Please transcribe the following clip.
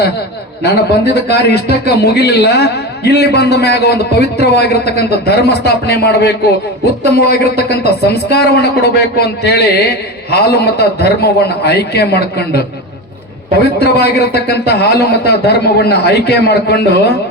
ನಾನು ಬಂದಿದ್ದ ಕಾರ್ಯ ಇಷ್ಟಕ್ಕ ಮುಗಿಲಿಲ್ಲ. ಇಲ್ಲಿ ಬಂದ ಮ್ಯಾಗ ಒಂದು ಪವಿತ್ರವಾಗಿರ್ತಕ್ಕಂಥ ಧರ್ಮ ಸ್ಥಾಪನೆ ಮಾಡಬೇಕು, ಉತ್ತಮವಾಗಿರ್ತಕ್ಕಂಥ ಸಂಸ್ಕಾರವನ್ನು ಕೊಡಬೇಕು ಅಂತೇಳಿ ಹಾಲು ಮತ ಧರ್ಮವನ್ನು ಆಯ್ಕೆ ಮಾಡ್ಕೊಂಡು, ಪವಿತ್ರವಾಗಿರತಕ್ಕಂಥ ಹಾಲು ಮತ ಧರ್ಮವನ್ನ ಆಯ್ಕೆ ಮಾಡ್ಕೊಂಡು.